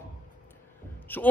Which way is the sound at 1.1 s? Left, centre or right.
Centre.